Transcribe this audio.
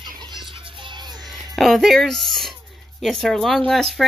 Oh, there's, yes, our long lost friend.